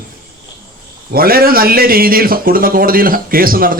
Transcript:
വളരെ നല്ല രീതിയിൽ കുടുംബ കോടതിയിൽ കേസ് നടത്തി.